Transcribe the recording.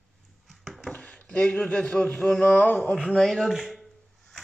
Legt das jetzt so nah und schneidet.